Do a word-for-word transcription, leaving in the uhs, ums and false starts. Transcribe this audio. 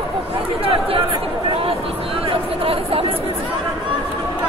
Попробуй.